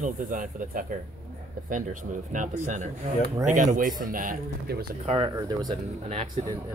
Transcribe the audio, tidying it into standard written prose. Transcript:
Design for the Tucker, the fenders move, not the center. Yep. They got away from that. There was a car, or there was an accident.